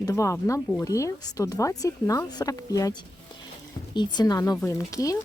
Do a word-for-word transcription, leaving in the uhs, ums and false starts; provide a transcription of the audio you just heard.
Два в наборі сто двадцять на сорок п'ять. І ціна новинки.